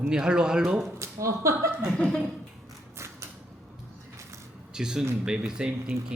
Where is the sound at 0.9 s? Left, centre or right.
Right.